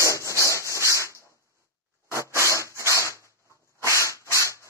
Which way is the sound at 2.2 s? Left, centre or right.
Left.